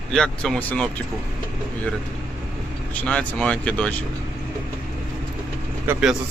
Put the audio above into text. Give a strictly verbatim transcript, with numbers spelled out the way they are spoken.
Як цьому синоптику вірити? Починається маленький дощик. Капець.